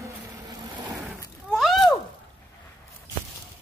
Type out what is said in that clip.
Whoa!